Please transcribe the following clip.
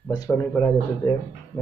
बचपन में पढ़ा जाते थे।